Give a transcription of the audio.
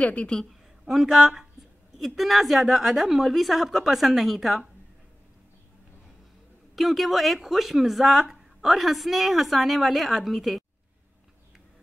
रहती थीं। उनका इतना ज़्यादा अदब मौलवी साहब को पसंद नहीं था, क्योंकि वो एक खुश मिजाज और हंसने हंसाने वाले आदमी थे।